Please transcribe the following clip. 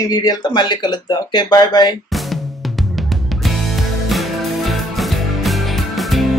వీడియోలతో మళ్ళీ కలుద్దాం. Okay, bye bye.